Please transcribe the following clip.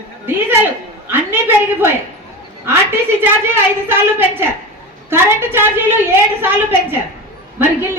Diesel అన్నీ పెరిగిపోయాయి. RTC ఛార్జీలు 5 సార్లు పెంచారు, కరెంటు ఛార్జీలు 7 సార్లు పెంచారు. మరి.